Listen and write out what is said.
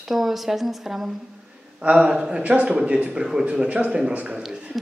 Что связано с храмом. А часто вот дети приходят сюда, часто им рассказываете?